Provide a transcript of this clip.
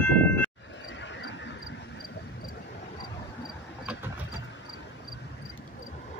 (no speech)